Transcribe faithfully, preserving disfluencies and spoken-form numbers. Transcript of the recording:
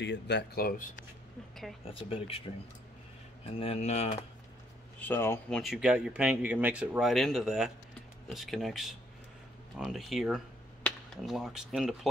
To get that close. Okay. That's a bit extreme. And then, uh, so once you've got your paint, you can mix it right into that. This connects onto here and locks into place.